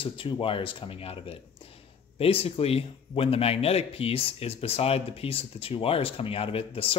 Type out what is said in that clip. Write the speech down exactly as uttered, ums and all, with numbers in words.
With two wires coming out of it. Basically, when the magnetic piece is beside the piece with the two wires coming out of it, the